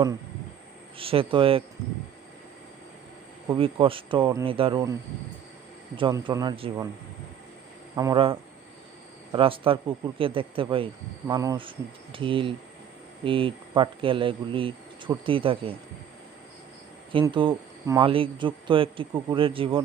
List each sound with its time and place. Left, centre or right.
0.9 s speech: right
3.4 s speech: centre
5.9 s speech: centre
7.9 s speech: centre
17.1 s speech: centre